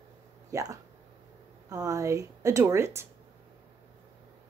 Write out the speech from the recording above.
Yeah, I adore it.